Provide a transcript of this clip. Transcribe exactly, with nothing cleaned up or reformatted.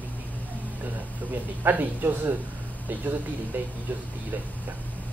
零零一一，对不对？就变零。啊，零就是零就是第零类，一就是第一类，这样。